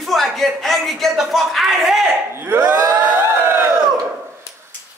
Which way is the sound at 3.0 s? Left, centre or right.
Right.